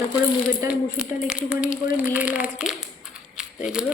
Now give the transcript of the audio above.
করে মুগের ডাল মুসুর ডাল একটুখানি করে নিয়ে এলো আজকে, তো এগুলো।